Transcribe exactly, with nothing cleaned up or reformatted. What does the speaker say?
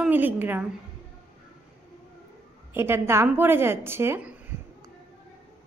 Milligram. এটার দাম পড়ে যাচ্ছে।